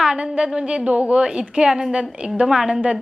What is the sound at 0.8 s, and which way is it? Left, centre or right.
Speech, right.